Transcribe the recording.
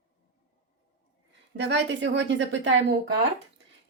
Давайте сьогодні запитаємо у карт,